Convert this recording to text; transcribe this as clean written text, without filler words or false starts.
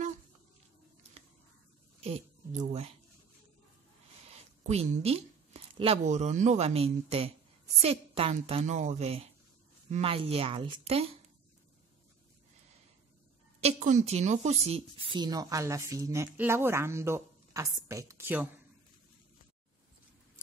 E 2. Quindi lavoro nuovamente 79 maglie alte e continuo così fino alla fine, lavorando a specchio.